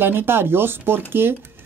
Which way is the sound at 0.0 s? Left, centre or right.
Right.